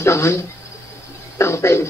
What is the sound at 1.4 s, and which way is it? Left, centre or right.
Speech, left.